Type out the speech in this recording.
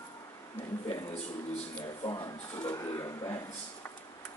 Many families were losing their farms to locally owned banks.